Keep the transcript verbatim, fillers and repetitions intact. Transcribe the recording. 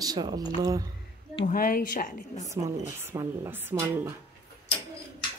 شاء الله. وهي شقلت. اسم الله اسم الله اسم الله.